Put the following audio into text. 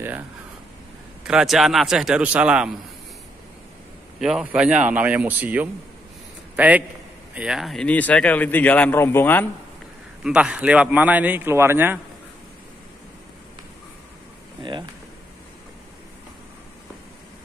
Ya. Kerajaan Aceh Darussalam. Ya, banyak namanya museum. Baik, ya, ini saya ketinggalan rombongan, entah lewat mana ini keluarnya. Ya.